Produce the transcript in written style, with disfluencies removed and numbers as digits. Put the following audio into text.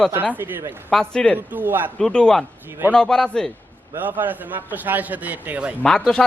হচ্ছে না? 5 সিটের ভাই। 5 সিটের। 2 2 1। 2 2 1। জি ভাই। কোনো অফার আছে? ভাই, অফার আছে, মাত্র 7,500 টাকা ভাই। মাত্র।